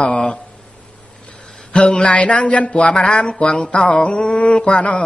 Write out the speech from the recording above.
Hưng lai ꞌnáng ꞌdọn pua ꞌmá ꞌlám cuông tong ꞌquá ꞌnọ.